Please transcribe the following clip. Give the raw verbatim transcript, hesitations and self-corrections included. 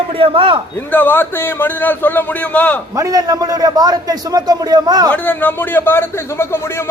முடியுமா? இந்த வார்த்தையை மனிதனால் சொல்ல முடியுமா? மனிதன் நம்மளுடைய பாரத்தை சுமக்க முடியுமா? மனிதன் நம்முடைய பாரத்தை சுமக்க முடியுமா?